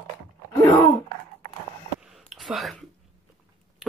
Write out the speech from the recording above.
No. Fuck.